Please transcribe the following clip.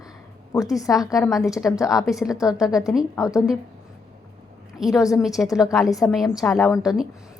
పూర్తి సహకారం అందించడంతో ఆఫీసులో త్వరితగతిని అవుతుంది. ఈరోజు మీ చేతిలో ఖాళీ సమయం చాలా ఉంటుంది.